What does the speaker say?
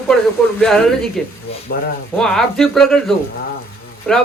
પડે છે, કોઈ બે નથી કે. બરાબર. હું આપથી પ્રગટ થઉં. હા. બરાબર.